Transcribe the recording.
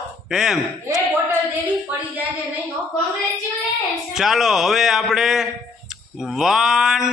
એમ. એ bottle દેવી પડી જાજે નહીં હો. કોંગ્રેચ્યુલેશન. ચાલો, હવે આપણે વન.